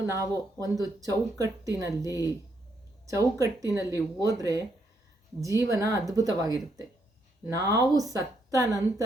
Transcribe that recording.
ನಾವು ಒಂದು ಚೌಕಟ್ಟಿನಲ್ಲಿ ಹೋದರೆ ಜೀವನ ಅದ್ಭುತವಾಗಿರುತ್ತೆ. ನಾವು ಸತ್ತ ನಂತರ.